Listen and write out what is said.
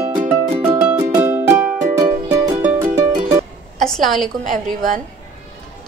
अस्सलाम वालेकुम एवरीवन।